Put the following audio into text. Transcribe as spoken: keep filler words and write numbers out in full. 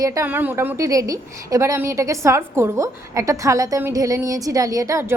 ডালিয়াটা আমার মোটামুটি রেডি। এবারে আমি এটাকে সার্ভ করব। একটা থালাতে আমি ঢেলে নিয়েছি ডালিয়াটা। আর।